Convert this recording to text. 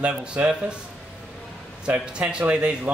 Level surface. So potentially these